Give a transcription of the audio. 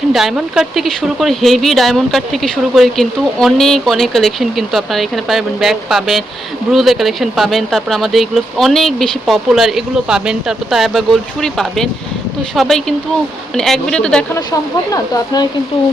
Diamond cut থেকে শুরু করে heavy diamond cut থেকে শুরু করে কিন্তু অনেক অনেক কালেকশন কিন্তু আপনারা এখানে পাবেন। ব্যাগ পাবেন, ব্রুজের কালেকশন পাবেন, তারপর আমাদের এগুলো অনেক বেশি পপুলার, এগুলো পাবেন, তারপর তায়াবা গোল্ড চুড়ি পাবেন। তো সবাই কিন্তু মানে এক ভিডিওতে দেখানো সম্ভব না, তো আপনারা কিন্তু।